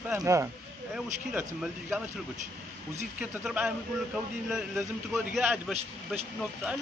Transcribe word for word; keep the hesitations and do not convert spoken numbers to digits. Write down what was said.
فاهم؟ آه. اي مشكلة تما الليل كاع ما ترقدش، وزيد كي تهضر معاهم يقول لك اودي لازم تقعد قاعد باش باش تنوض.